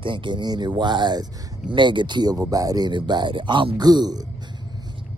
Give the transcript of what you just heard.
Thinking any wise negative about anybody. I'm good.